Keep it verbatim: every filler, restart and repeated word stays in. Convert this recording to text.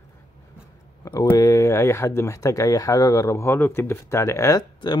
واي حد محتاج اي حاجة جربها له يكتب لي في التعليقات.